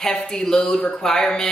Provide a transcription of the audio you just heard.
Hefty load requirement.